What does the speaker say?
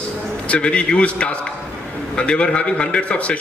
It's a very huge task, and they were having hundreds of sessions.